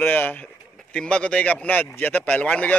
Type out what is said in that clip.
तिम्मा को तो एक अपना जैसे पहलवान में गया।